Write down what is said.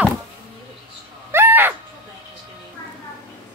Ah!